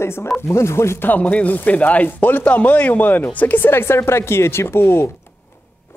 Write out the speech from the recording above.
É isso mesmo? Mano, olha o tamanho dos pedais. Olha o tamanho, mano. Isso aqui será que serve pra quê? É tipo...